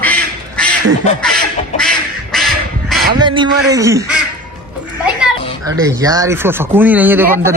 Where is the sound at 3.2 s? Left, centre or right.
Centre.